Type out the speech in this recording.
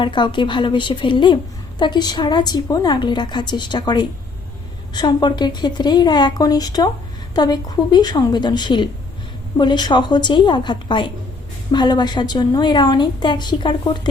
আর কাউকে ভালোবেসে ফেললে তাকে সারা জীবন আগলে রাখার চেষ্টা করে। সম্পর্কের ক্ষেত্রে এরা একনিষ্ঠ, তবে খুবই সংবেদনশীল বলে সহজেই আঘাত পায়। ভালোবাসার জন্য এরা অনেক ত্যাগ স্বীকার করতে।